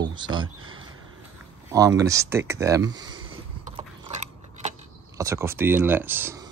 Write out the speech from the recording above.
So I'm going to stick them. I took off the inlets.